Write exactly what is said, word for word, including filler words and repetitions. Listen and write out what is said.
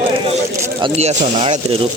અગિયારસો ને આડત્રીસ રૂપિયા.